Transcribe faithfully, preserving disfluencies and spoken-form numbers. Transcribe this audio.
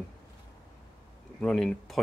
Running point.